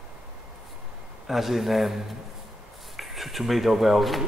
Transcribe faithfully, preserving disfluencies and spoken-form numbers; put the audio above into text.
As in um, tomato well.